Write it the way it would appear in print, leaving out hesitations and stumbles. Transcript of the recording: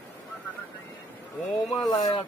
अमा लाया।